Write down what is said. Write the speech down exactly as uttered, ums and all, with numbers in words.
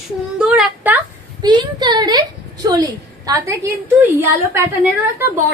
সুন্দর একটা পিঙ্ক কালারের চোলি, তাতে কিন্তু ইয়েলো প্যাটার্নেরও একটা।